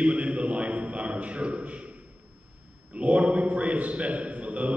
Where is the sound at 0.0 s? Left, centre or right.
Right.